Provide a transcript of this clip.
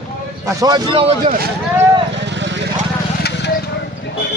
આ 100 કિલો વજન.